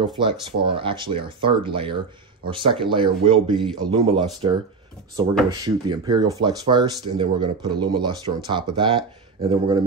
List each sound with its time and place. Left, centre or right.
0.0 s speech: centre